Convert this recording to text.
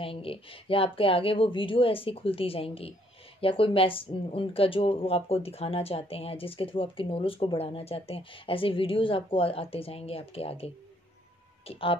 जाएंगे, या आपके आगे वो वीडियो ऐसी खुलती जाएंगी, या कोई उनका जो वो आपको दिखाना चाहते हैं, जिसके थ्रू आपकी नॉलेज को बढ़ाना चाहते हैं, ऐसे वीडियोस आपको आते जाएंगे आपके आगे कि आप।